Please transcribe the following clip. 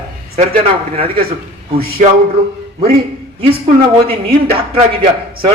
Surgeon ಆಗ್ಬಿಟ್ಟಿದ್ದೀನಿ. ಅದಕ್ಕೆ ಖುಷಿ ಆಗ್ಬಿಟ್ರು. ಮರಿ, ಈ ಸ್ಕೂಲ್ನಾಗ ಓದಿ ನೀನು ಡಾಕ್ಟರ್ ಆಗಿದ್ಯಾ ಸರ್?